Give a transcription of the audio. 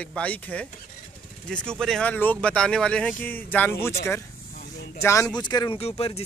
एक बाइक है जिसके ऊपर यहाँ लोग बताने वाले हैं कि जानबूझकर उनके ऊपर।